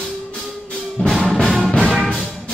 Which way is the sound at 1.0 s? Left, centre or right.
Centre.